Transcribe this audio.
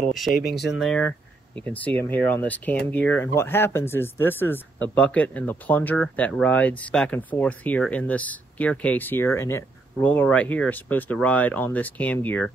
Shavings in there. You can see them here on this cam gear. And what happens is this is the bucket and the plunger that rides back and forth here in this gear case here, and it roller right here is supposed to ride on this cam gear.